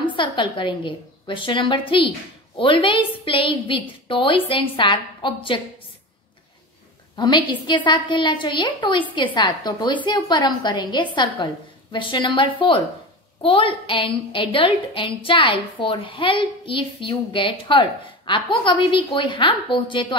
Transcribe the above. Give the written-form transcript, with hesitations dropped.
हम सर्कल करेंगे। Question number 3, always play with toys and sharp objects. हमें किसके साथ खेलना चाहिए? टॉयज के साथ, तो टॉयज के ऊपर हम करेंगे circle. Question number 4, call an adult and child for help if you get hurt. आपको कभी भी कोई हार्म पहुंचे तो।